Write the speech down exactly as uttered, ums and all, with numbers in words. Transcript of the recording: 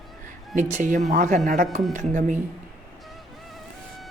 நிச்சயமாக நடக்கும் தங்கமே.